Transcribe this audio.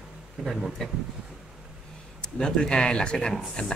Cái nền màu trắng. Lớp thứ hai là cái thằng.